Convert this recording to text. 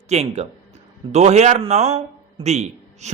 King. 2009 the.